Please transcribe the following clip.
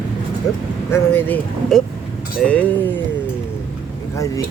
อึ๊บนั่งไม่ดีอึ๊บเออกินข้าวดี